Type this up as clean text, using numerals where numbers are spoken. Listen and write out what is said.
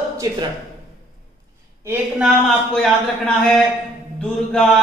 चित्रण। एक नाम आपको याद रखना है, दुर्गा।